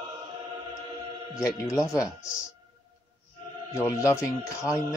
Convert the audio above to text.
Yet you love us. Your loving kindness.